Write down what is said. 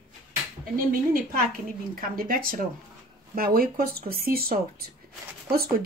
Ɛnɛ meni ne pack no bi nkam de bɛkyerɛ wo. Ba wei Costco sea salt. Costco.